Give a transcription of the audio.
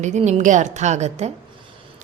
ನಿಮಗೆ ಅರ್ಥ ಆಗುತ್ತೆ.